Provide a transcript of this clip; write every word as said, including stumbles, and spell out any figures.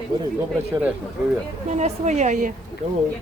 Бери, добра черешня, привіт. У мене своя є. Кого?